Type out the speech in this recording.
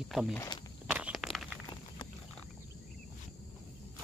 Hitam ya.